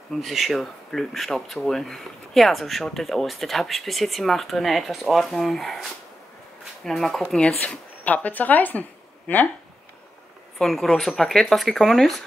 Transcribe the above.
Um sich hier Blütenstaub zu holen. Ja, so schaut das aus. Das habe ich bis jetzt gemacht, drin etwas Ordnung. Und dann mal gucken jetzt, Pappe zerreißen, ne? Von großem Paket, was gekommen ist.